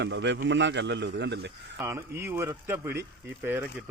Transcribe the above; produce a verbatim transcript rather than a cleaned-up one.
കണ്ടോ, വേപ്പും പിണ്ണാക്കല്ലല്ലോ ഇത്, കണ്ടില്ലേ? ആണ് ഈ ഒരൊറ്റ പിടി ഈ പേരക്കിട്ട്.